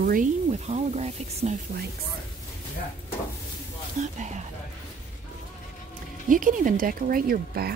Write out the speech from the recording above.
Green with holographic snowflakes. Not bad. You can even decorate your bathroom.